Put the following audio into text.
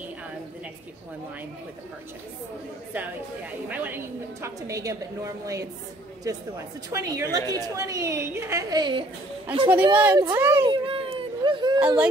The next people in line with the purchase. So yeah, you might want to talk to Megan, but normally it's just the one. So 20, you're lucky 20, yay! I'm 21. Hi. 21. Woohoo. I like.